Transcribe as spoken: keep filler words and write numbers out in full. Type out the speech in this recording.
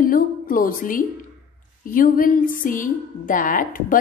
Look closely, you will see that.